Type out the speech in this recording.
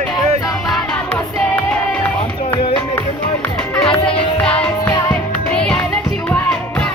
Hey. Somebody was say. I'm telling you, they making noise. I say it's sky, sky, the energy wild.